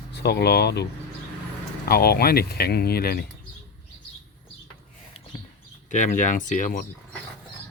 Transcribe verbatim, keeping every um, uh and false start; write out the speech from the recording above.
ซอกล้อดู เอาออกไหมนี่แข็งอย่างนี้เลยนี่ แก้มยางเสียหมด